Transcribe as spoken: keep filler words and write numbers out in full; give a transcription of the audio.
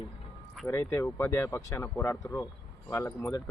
ఎవరైతే ఉపాధ్యాయ పక్షాన పోరాడుతారో వాళ్ళకు మొదటి.